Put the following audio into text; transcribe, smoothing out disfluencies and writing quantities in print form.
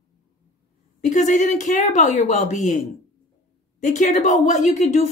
Because they didn't care about your well-being. They cared about what you could do.